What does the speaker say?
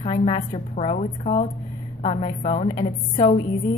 KineMaster Pro, it's called, on my phone, and it's so easy.